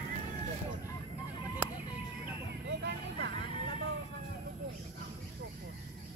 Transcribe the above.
Kani ba ang labaw sa lubong? Biko po.